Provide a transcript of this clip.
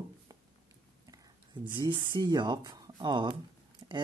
GCF of